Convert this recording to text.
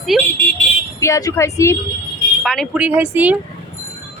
পেঁয়াজু খাইছি, পানিপুরি খাইছি।